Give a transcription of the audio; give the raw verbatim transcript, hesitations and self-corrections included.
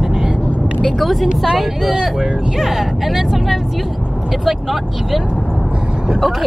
It goes inside the... Squares. Yeah, and then sometimes you, it's like not even. Okay.